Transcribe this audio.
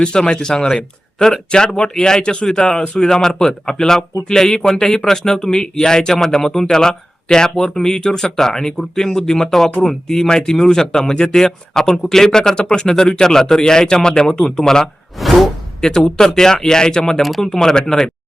सविस्तर माहिती सांगणार आहे. तर चॅटबॉट AIच्या सुविधामार्फत आपल्याला कुठल्याही कोणत्याही प्रश्न तुम्ही AIच्या माध्यमातून त्याला त्या ॲपवर तुम्ही विचारू शकता आणि कृत्रिम बुद्धिमत्ता वापरून ती माहिती मिळू शकता. म्हणजे ते आपण कुठल्याही प्रकारचा प्रश्न जर विचारला तर AIच्या माध्यमातून तुम्हाला तो त्याचं उत्तर त्या AIच्या माध्यमातून तुम्हाला भेटणार आहे.